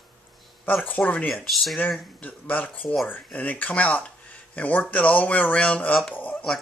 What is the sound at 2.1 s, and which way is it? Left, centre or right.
A man's voice, left.